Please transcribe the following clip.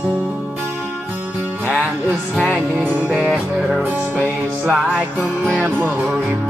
And is hanging there in space like a memory.